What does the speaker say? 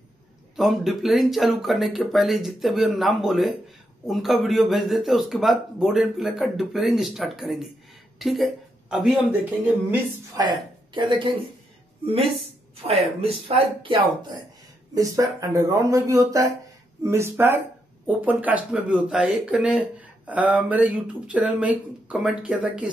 तो हम डिप्लेयरिंग चालू करने के पहले जितने भी हम नाम बोले उनका वीडियो भेज देते हैं, उसके बाद board and pillar का डिप्लेयरिंग स्टार्ट करेंगे। ठीक है, अभी हम देखेंगे मिस फायर। क्या देखेंगे? Miss fire. Miss fire क्या होता है? Miss fire underground में भी होता है, miss fire open cast में भी होता है। एक ने मेरे यूट्यूब चैनल में ही कमेंट किया था कि।